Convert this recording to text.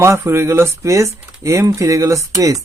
ফিরে গেল space, M ফিরে গেল স্পেস।